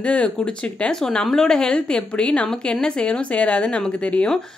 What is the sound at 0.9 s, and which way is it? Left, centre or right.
A woman's voice, centre.